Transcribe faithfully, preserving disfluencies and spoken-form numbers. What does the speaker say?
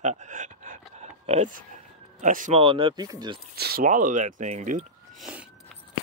That's, that's small enough. You can just swallow that thing, dude.